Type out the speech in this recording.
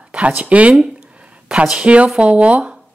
Touch in, touch heel forward.